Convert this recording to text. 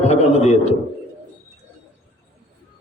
भागामध्ये येतो.